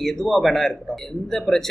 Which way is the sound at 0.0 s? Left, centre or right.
Centre.